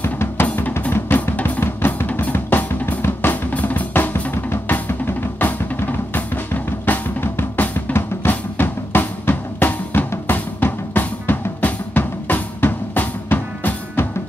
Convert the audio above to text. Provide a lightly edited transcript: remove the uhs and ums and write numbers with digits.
(no speech)